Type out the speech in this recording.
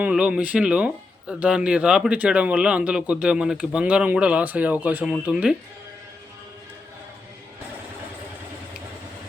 మిషన్లో దాన్ని రాపిడి చేయడం వల్ల అందులో కొద్దిగా మనకి బంగారం కూడా లాస్ అయ్యే అవకాశం ఉంటుంది.